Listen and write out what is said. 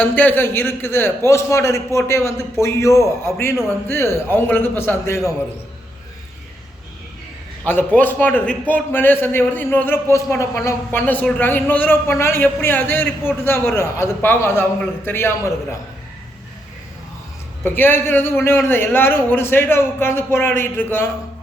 சந்தேகம் இருக்குது, போஸ்ட்மார்ட்டம் ரிப்போர்ட்டே வந்து பொய்யோ அப்படின்னு வந்து அவங்களுக்கு இப்போ சந்தேகம் வருது. அந்த போஸ்ட்மார்ட்டம் ரிப்போர்ட் மேலேயே சந்தேகம் வருது. இன்னொரு தடவை போஸ்ட்மார்ட்டம் பண்ண சொல்கிறாங்க. இன்னொரு தடவை பண்ணாலும் எப்படி அதே ரிப்போர்ட்டு தான் வரும். அது பாவம், அது அவங்களுக்கு தெரியாமல் இருக்கிறாங்க. இப்போ கேட்குறது ஒன்றே ஒன்று தான், எல்லோரும் ஒரு சைடாக உட்கார்ந்து போராடிக்கிட்டு இருக்கோம்.